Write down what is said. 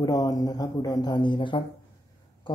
อุดรนะครับ อุดรธานีนะครับ